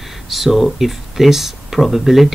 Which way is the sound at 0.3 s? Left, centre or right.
Centre.